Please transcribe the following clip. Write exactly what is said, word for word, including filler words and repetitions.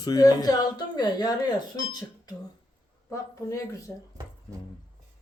Suyu Önce aldım ya, yarıya su çıktı. Bak bu ne güzel.